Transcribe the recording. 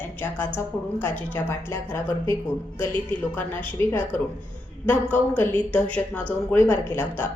त्यांच्या काचा फोडून, काचेच्या बाटल्या घरावर फेकून, गल्लीतील लोकांना शिवीगाळ करून धमकावून गल्लीत दहशत माजवून गोळीबार केला होता.